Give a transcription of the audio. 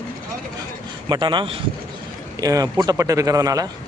But ஆனால் பூட்டப்பட்டு இருக்கிறதுனால.